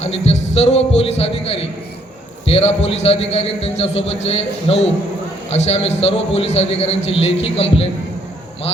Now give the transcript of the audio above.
आणि ते सर्व पोलीस अधिकारी, 13 पोलीस अधिकारी आणि त्यांच्यासोबतचे 9, असे आम्ही सर्व पोलीस अधिकाऱ्यांची लेखी कंप्लेंट.